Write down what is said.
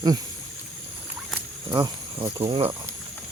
เอาถุงแล้ว